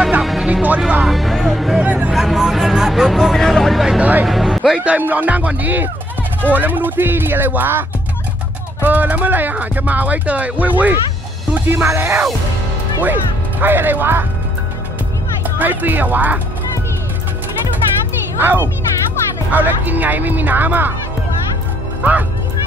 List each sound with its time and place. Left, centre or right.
0.2 s music: centre
0.5 s speech: right
1.0 s speech: centre
1.8 s speech: centre
2.1 s speech: centre
4.0 s speech: right
4.3 s a man's voice: centre
4.7 s speech: right
8.8 s speech: right
15.6 s speech: right
18.4 s speech: right
22.0 s speech: right